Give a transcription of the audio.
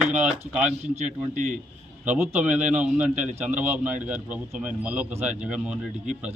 కాంక్షించేటువంటి ప్రభుత్వం ఏదైనా ఉందంటే అది చంద్రబాబు నాయుడు గారి ప్రభుత్వమే. మళ్ళొకసారి జగన్మోహన్ రెడ్డికి ప్రజ.